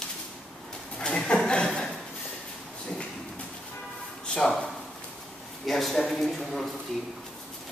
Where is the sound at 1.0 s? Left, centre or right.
Centre.